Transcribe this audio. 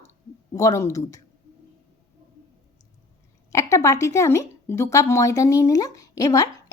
গরম দুধ। একটা বাটিতে আমি 2 কাপ ময়দা নিয়ে নিলাম। এবার